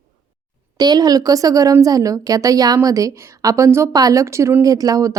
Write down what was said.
तेल हलकंसं गरम झालं की आता यामध्ये आपण जो पालक चिरून घेतला होता.